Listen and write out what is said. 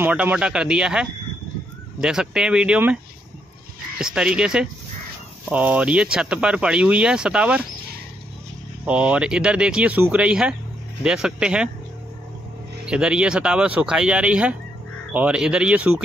मोटा मोटा कर दिया है, देख सकते हैं वीडियो में इस तरीके से। और ये छत पर पड़ी हुई है सतावर, और इधर देखिए सूख रही है, देख सकते हैं इधर ये सतावर सुखाई जा रही है और इधर ये सूखी।